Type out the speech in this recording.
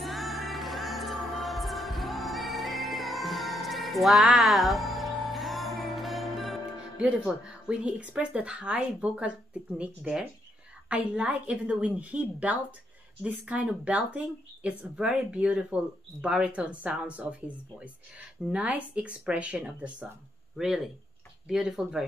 Wow. Beautiful. When he expressed that high vocal technique there, I like, even though when he belt this kind of belting, it's very beautiful baritone sounds of his voice. Nice expression of the song. Really beautiful version.